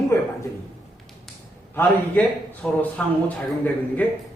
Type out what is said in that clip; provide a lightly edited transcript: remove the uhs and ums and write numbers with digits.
거예요, 완전히. 바로 이게 서로 상호작용되고 있는 게.